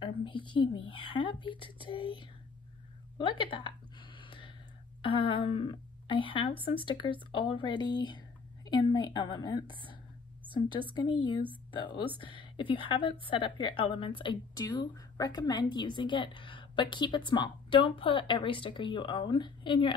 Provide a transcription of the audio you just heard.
Are making me happy today. Look at that. I have some stickers already in my elements, so I'm just going to use those. If you haven't set up your elements, I do recommend using it, but keep it small. Don't put every sticker you own in your